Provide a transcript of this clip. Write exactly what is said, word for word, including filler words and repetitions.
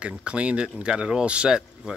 And cleaned it and got it all set. But